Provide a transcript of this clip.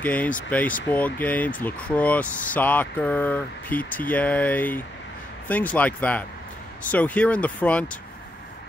Games, baseball games, lacrosse, soccer, PTA, things like that. So here in the front,